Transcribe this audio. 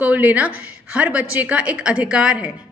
लेना हर बच्चे का एक अधिकार है।